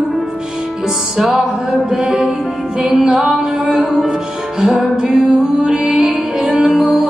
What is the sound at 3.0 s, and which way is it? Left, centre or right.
Music, centre.